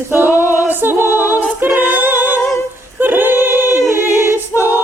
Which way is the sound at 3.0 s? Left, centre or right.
Right.